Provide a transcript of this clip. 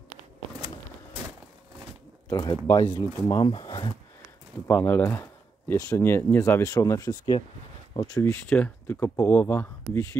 Trochę bajzlu tu mam. Tu panele jeszcze nie zawieszone wszystkie. Oczywiście, tylko połowa wisi.